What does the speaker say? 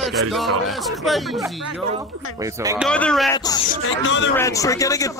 Dog, that's crazy, yo. Wait, so, ignore the rats. Ignore the rats. We're getting it.